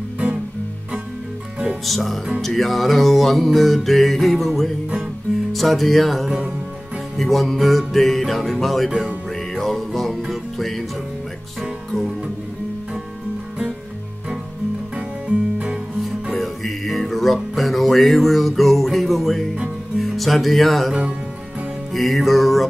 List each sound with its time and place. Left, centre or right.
1.9 s music: centre
15.0 s music: right
16.0 s music: centre
21.9 s music: centre